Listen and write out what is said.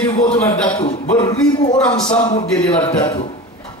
You go to Lahad Datu, beribu orang sambut dia di Lahad Datu.